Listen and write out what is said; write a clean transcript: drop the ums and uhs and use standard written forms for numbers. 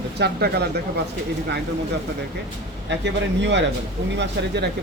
চারটা কালার দেখাবো আজকে এই ডিজাইনটার মধ্যে আপনাদেরকে। একেবারে নিউ অ্যারাইভেল পূর্ণিমা শাড়িজের।